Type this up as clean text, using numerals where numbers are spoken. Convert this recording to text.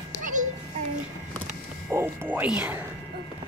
Oh boy.